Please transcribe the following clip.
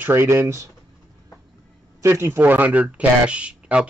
Trade-ins. 5,400 cash out.